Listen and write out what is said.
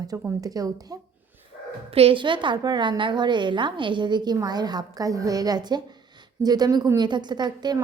ঘুম থেকে উঠে ফ্রেশ হয়ে তারপর রান্নাঘরে এলাম। এসে দেখি মায়ের হাফ কাজ হয়ে গেছে। যেহেতু আমি ঘুমিয়ে থাকতে থাকতে।